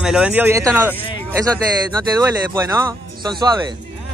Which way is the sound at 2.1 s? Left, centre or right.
Centre.